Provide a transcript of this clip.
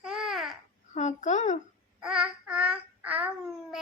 हा का?